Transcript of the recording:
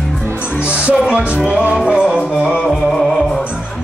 So much more.